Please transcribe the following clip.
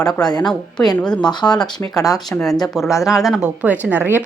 படக்கூடாது. ஏன்னா உப்பு என்பது மகாலட்சுமி கடாட்சம் நிறைந்த பொருள். அதனால தான் நம்ம உப்பு வச்சு நிறைய.